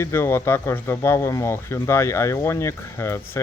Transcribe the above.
Відео також додамо Hyundai Ioniq. Це